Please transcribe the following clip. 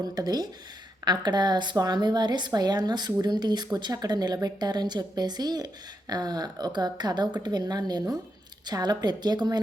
ఉంటుంది. అక్కడ స్వామివారే స్వయాన సూర్యుని తీసుకొచ్చి అక్కడ నిలబెట్టారని చెప్పేసి ఒక కథ ఒకటి విన్నాను నేను. చాలా ప్రత్యేకమైన.